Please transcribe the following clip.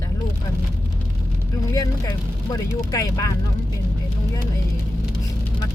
จ้ะลูกอัน โรงเรียนมันก็บ่ได้อยู่ใกล้บ้านเนาะมันเป็นไอ้โรงเรียนไอ้ มัธ